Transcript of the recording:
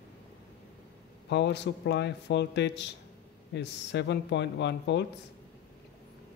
Power supply voltage is 7.1 volts.